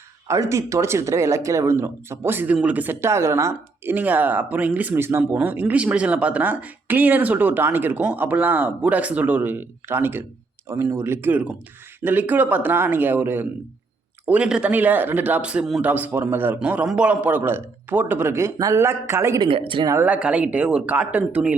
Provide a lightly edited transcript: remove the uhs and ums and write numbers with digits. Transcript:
அழுத்தி தொடச்சி எடுத்துட்டவே எல்லாம் கீழே விழுந்துடும். சப்போஸ் இது உங்களுக்கு செட் ஆகலைன்னா நீங்கள் அப்புறம் இங்கிலீஷ் மெடிசன் தான் போகணும். இங்கிலீஷ் மெடிசனில் பார்த்தோன்னா க்ளீனர்னு சொல்லிட்டு ஒரு டானிக் இருக்கும். அப்படிலாம் பூடாக்ஸ்னு சொல்லிட்டு ஒரு டானிக் இருக்கும். ஐ மீன் ஒரு லிக்விட் இருக்கும். இந்த லிக்விடை பார்த்தோன்னா நீங்கள் ஒரு 1 லிட்டர் தண்ணியில் 2 ட்ராப்ஸு 3 ட்ராப்ஸ் போகிற மாதிரி தான் இருக்கணும். ரொம்பலாம் போடக்கூடாது. போட்ட பிறகு நல்லா கலக்கிடுங்க. சரி, நல்லா கலக்கிட்டு ஒரு காட்டன் துணியில்.